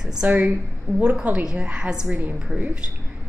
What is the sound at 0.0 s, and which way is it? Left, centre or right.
A woman's voice, centre.